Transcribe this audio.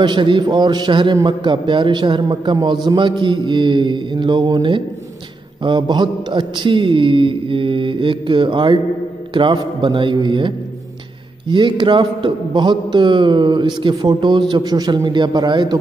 शरीफ और शहर मक्का, प्यारे शहर मक्का मुअज़्ज़मा की इन लोगों ने बहुत अच्छी एक आर्ट क्राफ्ट बनाई हुई है। ये क्राफ्ट बहुत, इसके फ़ोटोज़ जब सोशल मीडिया पर आए तो।